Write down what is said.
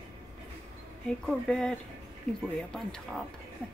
Hey Corvette, he's way up on top.